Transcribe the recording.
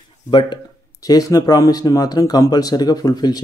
But చేసిన ప్రామిస్ని మాత్రం కంపల్సరీగా ఫుల్ఫిల్.